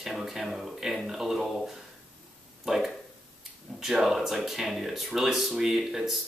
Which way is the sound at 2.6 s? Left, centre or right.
Centre.